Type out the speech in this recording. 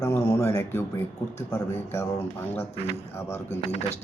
আমার মনে হয় না কেউ ব্রেক করতে পারবে, কারণ বাংলাতে আবার কিন্তু ইন্ডাস্ট্রি।